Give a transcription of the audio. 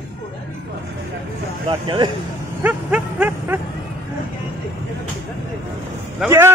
क्या?